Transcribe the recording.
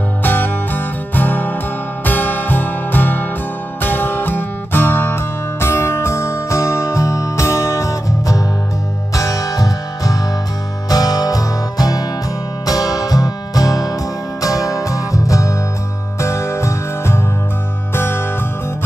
(no speech)